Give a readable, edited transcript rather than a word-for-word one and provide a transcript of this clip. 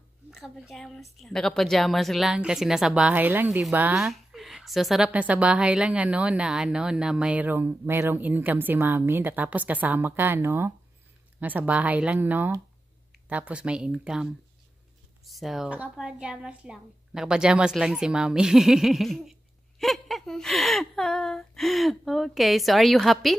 Nakapajamas lang. Nakapajamas lang kasi nasa bahay lang, 'di ba? So sarap na sa bahay lang ano na mayroong income si Mami, tapos kasama ka, no? Nasa bahay lang, no? Tapos may income. So, Nakapajamas lang. Nakapajamas lang si Mami. Okay, so are you happy?